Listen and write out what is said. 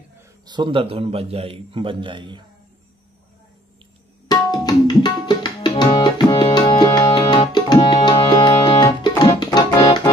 सुंदर धुन बन जाएगी।